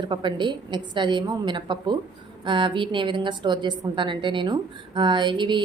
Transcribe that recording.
పప్పు అండి. నెక్స్ట్ అదేమో మినపప్పు. వీటిని ఏ విధంగా స్టోర్ చేసుకుంటానంటే నేను ఇవి.